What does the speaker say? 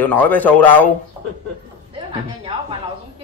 Chịu nổi bé Su đâu. Đứa nào nhỏ nhỏ bà nội cũng.